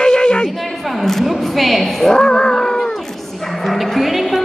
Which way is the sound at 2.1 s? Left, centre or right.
Left.